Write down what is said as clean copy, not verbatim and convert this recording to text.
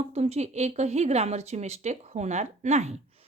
तुमची एकही ग्रामरची मिस्टेक होणार नाही.